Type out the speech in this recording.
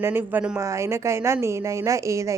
ఉండనివ్వను. మా ఆయనకైనా నేనైనా ఏదైనా.